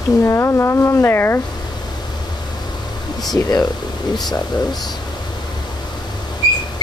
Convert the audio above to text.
No, not on there. You see those? You saw those.